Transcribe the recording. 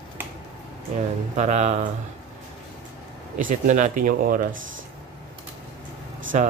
Ayan, para iset na natin yung oras sa